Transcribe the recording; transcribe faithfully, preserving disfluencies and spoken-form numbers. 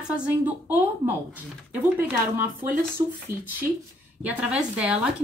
Fazendo o molde. Eu vou pegar uma folha sulfite e através dela, que